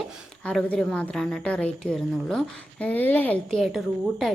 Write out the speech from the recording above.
60 രൂപ മാത്രമാണ് കേട്ടോ റേറ്റ് വരുന്നുള്ളൂ. നല്ല ഹെൽത്തി ആയിട്ട് റൂട്ടായിട്ട്.